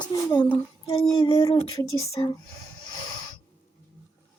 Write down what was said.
Не Я не верю в чудеса.